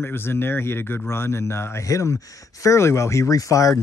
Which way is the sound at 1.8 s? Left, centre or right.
Left.